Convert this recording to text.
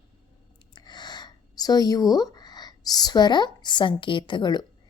So ಇವು ಸ್ವರ ಸಂಕೇತಗಳು.